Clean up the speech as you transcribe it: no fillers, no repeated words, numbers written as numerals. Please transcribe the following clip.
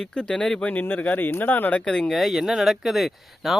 திக்கு திணறி போய் நின்று இருக்காரு. என்னடா நடக்குதுங்க, என்ன நடக்குது, நான்